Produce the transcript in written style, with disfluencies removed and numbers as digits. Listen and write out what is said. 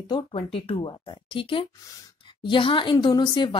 तो 22 आता है, ठीक है। यहाँ इन दोनों से।